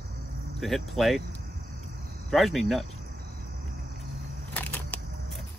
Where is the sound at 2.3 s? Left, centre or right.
Centre.